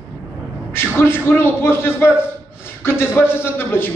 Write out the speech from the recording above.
Și curgi cu râul, poți să te zbați. Când te zbați, ce se întâmplă?